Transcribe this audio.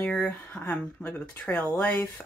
Like with Trail Life.